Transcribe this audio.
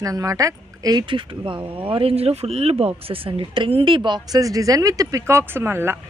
అనమాట. 850. ఆరెంజ్లో full boxes అండి, trendy boxes design with peacocks మళ్ళా.